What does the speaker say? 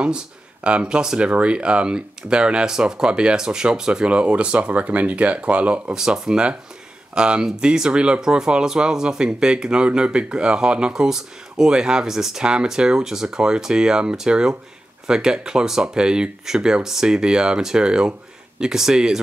Plus delivery. They're an airsoft, quite a big airsoft shop, so if you want to order stuff, I recommend you get quite a lot of stuff from there. These are really low profile as well. There's nothing big, no big hard knuckles. All they have is this tan material, which is a coyote material. If I get close up here, you should be able to see the material. You can see it's